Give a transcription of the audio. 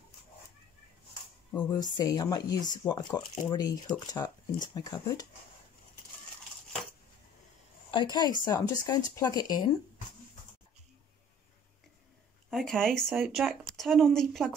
Well, we'll see. I might use what I've got already hooked up into my cupboard. Okay, so I'm just going to plug it in. Okay, so Jack, turn on the plug.